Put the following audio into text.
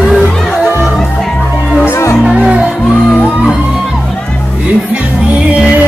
If you need.